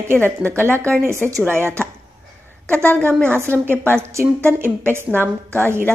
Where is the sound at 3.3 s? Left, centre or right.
Right.